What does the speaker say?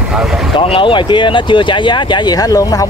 Còn ở ngoài kia nó chưa trả giá trả gì hết luôn, nó không.